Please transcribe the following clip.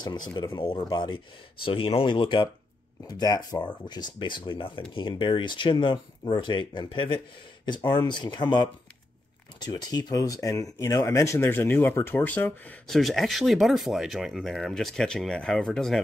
It's a bit of an older body, so he can only look up that far, which is basically nothing. He can bury his chin, though, rotate, and pivot. His arms can come up to a T-pose, and, you know, I mentioned there's a new upper torso, so there's actually a butterfly joint in there. I'm just catching that. However, it doesn't have